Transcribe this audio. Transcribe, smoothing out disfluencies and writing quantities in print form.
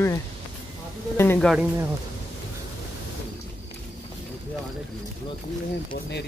में, नहीं, गाड़ी में हो।